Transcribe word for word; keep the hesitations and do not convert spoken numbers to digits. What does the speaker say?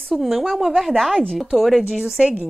Isso não é uma verdade. A autora diz o seguinte: